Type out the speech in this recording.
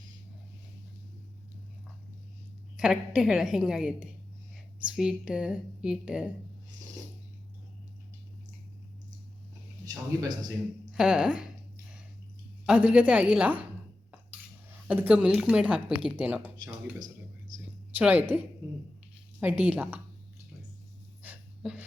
Correct ಹೇಳ, ಹೆಂಗಾಗೈತಿ sweet ಗೀಟ್? ಶಾವಿಗೆ ಪಾಯಸ same. ಹಾಂ, ಅದ್ರ ಗತೆ ಆಗಿಲ್ಲ. ಅದಕ್ಕೆ ಮಿಲ್ಕ್ ಮೇಡ್ ಹಾಕ್ಬೇಕಿತ್ತೇನೋ. ಶಾವಿಗೆ ಪಾಯಸ ಟೈಪ್ ಸೇಮ್. ಚಲೋ ಐತಿ. ಹ್ಞೂ. ಅಡ್ಡಿಲ್ಲ.